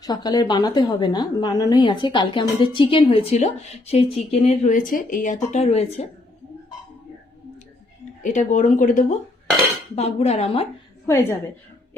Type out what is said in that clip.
সকালের বানাতে হবে না, বানানোই আছে। কালকে আমাদের চিকেন হয়েছিল, সেই চিকেনের রয়েছে, এই এতটা রয়েছে, এটা গরম করে দেবো, বাবুর আর আমার হয়ে যাবে।